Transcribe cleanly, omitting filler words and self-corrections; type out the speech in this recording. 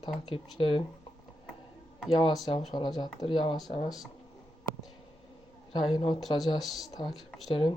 Takipçilerim. Yavaş yavaş olacaktır. Yavaş yavaş rayına oturacağız takipçilerim.